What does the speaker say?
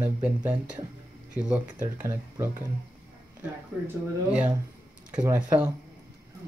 Of been bent. If you look, they're kind of broken. Backwards a little. Yeah, because when I fell.